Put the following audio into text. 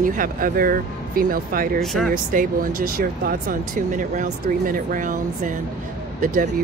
You have other female fighters in your stable, and just your thoughts on 2-minute rounds, 3-minute rounds, and the